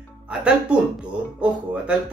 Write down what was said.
A tal punto, ojo, a tal